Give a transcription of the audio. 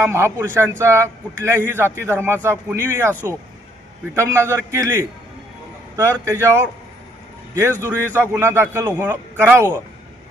महापुरुषांचा कुठल्याही जाती धर्माचा कुणीही असो विटंबना जर केली तर त्याच्यावर देशद्रोहीचा गुन्हा दाखल करावं.